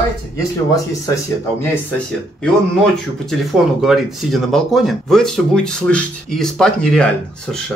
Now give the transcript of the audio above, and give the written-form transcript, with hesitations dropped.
Если у вас есть сосед, а у меня есть сосед, и он ночью по телефону говорит, сидя на балконе, вы это все будете слышать, и спать нереально совершенно.